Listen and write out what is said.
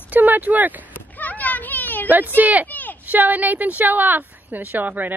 Too much work. Come down here. Let's see it. Show it, Nathan. Show off. He's going to show off right now.